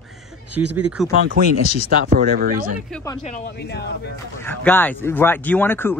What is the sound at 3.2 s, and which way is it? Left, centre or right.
Speech, left.